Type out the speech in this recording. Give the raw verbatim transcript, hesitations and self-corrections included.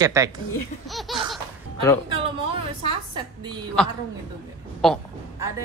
Cetek. Iya. Kalau Paling kalau mau saset di warung itu. Oh. Ada.